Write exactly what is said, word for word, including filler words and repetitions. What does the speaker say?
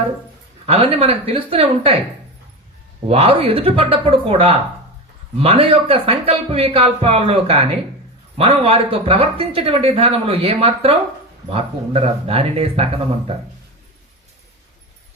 అవన్నీ మనకు తెలుస్తూనే ఉంటాయి. వారు ఎదుటి పడ్డప్పుడు కూడా మన యొక్క సంకల్ప వికల్పాల్లో కానీ మనం వారితో ప్రవర్తించేటువంటి విధానంలో ఏమాత్రం మార్పు ఉండరా. దానినే సహనం అంటారు.